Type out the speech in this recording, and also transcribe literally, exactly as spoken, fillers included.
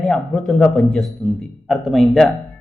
అద్భుతంగా పనిచేస్తుంది. అర్థమైందా?